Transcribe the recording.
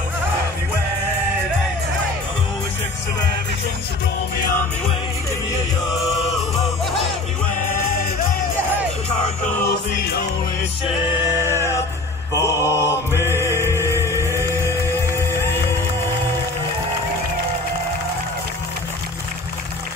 Me way, although the ships of every king should blow me on me way. Give me a yo-ho, me way. The Caracal's the only ship for me.